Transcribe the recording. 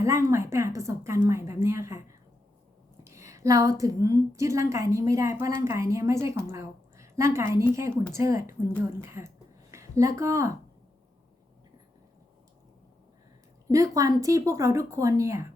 ร่างใหม่ไปหาประสบการณ์ใหม่แบบนี้ค่ะ เราถึงยึดร่างกายนี้ไม่ได้เพราะร่างกายนี้ไม่ใช่ของเรา ร่างกายนี้แค่หุ่นเชิดหุ่นยนต์ค่ะ แล้วก็ ด้วยความที่พวกเราทุกคนเนี่ย